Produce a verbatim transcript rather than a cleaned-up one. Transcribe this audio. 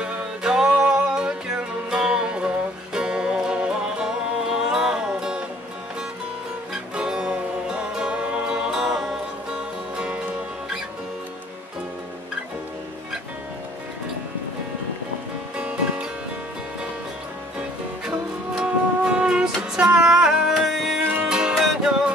The dark and the long road. Oh, oh, oh. Comes a time when you're